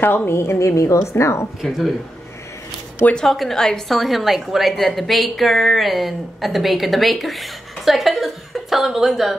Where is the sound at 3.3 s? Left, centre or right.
Centre.